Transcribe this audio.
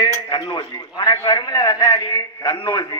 கண்ணோசி. உனக்கு வரும்ல விசாடி. கண்ணோசி.